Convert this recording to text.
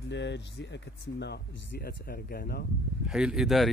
التجزئة كتسمى تجزئه أركانة، حي الإداري.